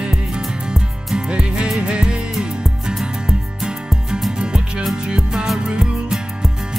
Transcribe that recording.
Hey, hey, hey. Welcome to my room.